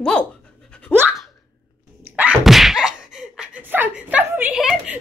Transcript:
Whoa! What? Stop moving your hand!